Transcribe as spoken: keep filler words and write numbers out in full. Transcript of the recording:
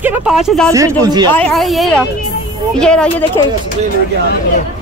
कि मैं पाँच हजार रुपये दूँ। आए आए, ये रहा, ये रहा, ये देखे।